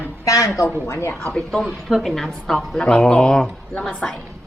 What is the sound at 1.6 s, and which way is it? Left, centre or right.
A woman's voice, centre.